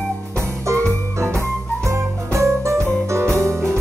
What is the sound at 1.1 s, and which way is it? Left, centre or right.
Music, right.